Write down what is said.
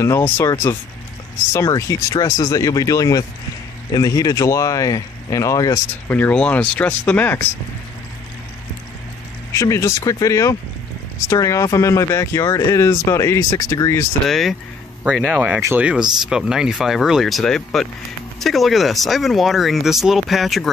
And all sorts of summer heat stresses that you'll be dealing with in the heat of July and August when your lawn is stressed to the max. Should be just a quick video. Starting off, I'm in my backyard. It is about 86 degrees today. Right now, actually. It was about 95 earlier today, but take a look at this. I've been watering this little patch of grass.